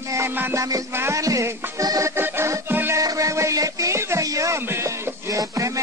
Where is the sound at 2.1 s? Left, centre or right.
Right.